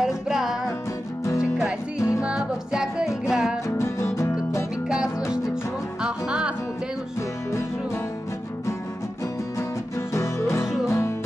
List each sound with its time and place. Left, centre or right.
0.0 s music: centre
2.0 s music: left
2.2 s music: centre
3.6 s music: left
4.8 s music: centre
10.9 s music: left